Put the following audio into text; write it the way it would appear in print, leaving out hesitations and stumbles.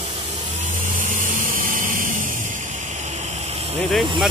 Ni ding.